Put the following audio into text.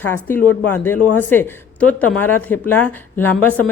છાશથી લોટ બાંધેલો હશે તો જ તમારા થેપલા લાંબા સમય.